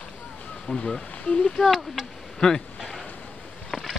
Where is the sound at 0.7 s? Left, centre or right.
Centre.